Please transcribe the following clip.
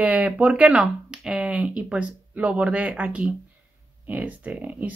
¿Por qué no? Y pues lo bordé aquí. Hice